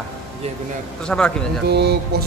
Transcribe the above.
Iya, benar. Terus apa lagi, Mas? Untuk posisi